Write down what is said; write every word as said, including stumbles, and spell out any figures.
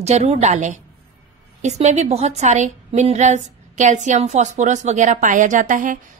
जरूर डालें। इसमें भी बहुत सारे minerals, calcium, phosphorus वगैरह पाया जाता है।